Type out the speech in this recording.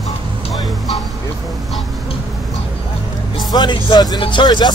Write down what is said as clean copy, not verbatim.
It's funny because in the church, that's